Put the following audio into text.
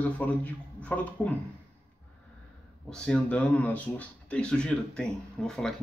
Fora do comum. Você andando nas ruas, tem sujeira? Tem. Não vou falar que